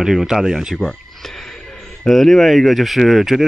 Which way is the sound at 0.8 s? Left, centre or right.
Centre.